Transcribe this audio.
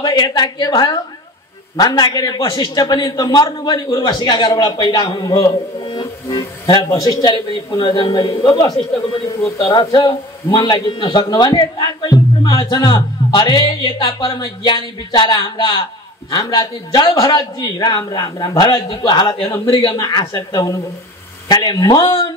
अब यता के भयो भन्दाखेरि वशिष्ठ पनि त मर्नु पनि उर्वशीका गर्भबाट पैदा हुनुभयो र वशिष्ठले पनि पुनर्जन्म लिनुभयो। वशिष्ठको पनि क्रोध त रहेछ, मनलाई जित्न सक्नु भने यता कोही प्रमाण छैन। अरे यता परम ज्ञानी बिचरा हाम्रा चाहिँ जड भरतजी, राम राम राम, भरतजीको हालत हेर्न मृगमा आसक्त हुनुभयो। खालि मन।